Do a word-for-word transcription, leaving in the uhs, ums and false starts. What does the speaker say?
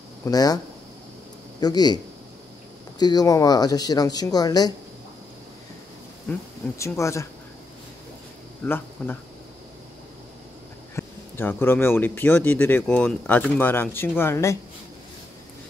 고나야, 여기 복제도마마 아저씨랑 친구할래? 응? 응, 친구하자. 일로와, 고나. 자, 그러면 우리 비어디 드래곤 아줌마랑 친구할래?